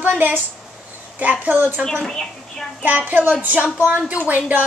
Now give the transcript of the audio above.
On this. That pillow jump on. That pillow jump on the window.